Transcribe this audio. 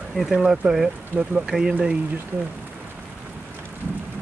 Anything like that. Nothing about K&D, just.